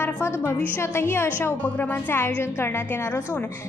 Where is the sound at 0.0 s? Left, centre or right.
Left.